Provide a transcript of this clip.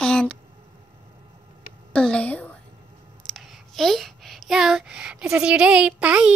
And blue. Okay, go. Nice rest of your day. Bye.